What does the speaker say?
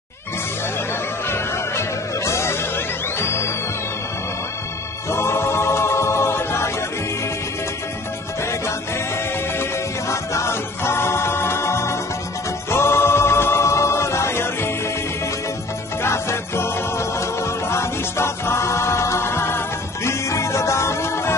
כל היריד בגני התערוכה, כל היריד, קח את כל המשפחה, ביריד אדם.